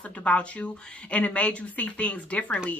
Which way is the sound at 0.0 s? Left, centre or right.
Left.